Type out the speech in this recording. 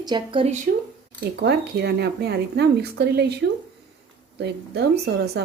Check કરીશું. એકવાર ખીરાને આપણે આ રીતના મિક્સ કરી લઈશું તો એકદમ સરસ.